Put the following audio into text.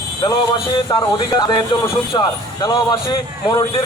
দেলোয়াবাসী তার অধিকার আদায়ের জন্য সোচ্চার। দেলোয়াবাসী মনোনীত।